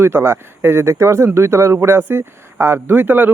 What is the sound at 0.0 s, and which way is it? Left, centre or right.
Speech, right.